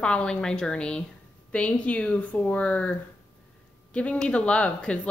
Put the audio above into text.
Following my journey. Thank you for giving me the love, because